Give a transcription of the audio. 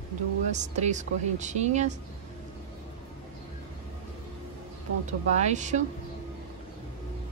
Duas, três correntinhas, ponto baixo.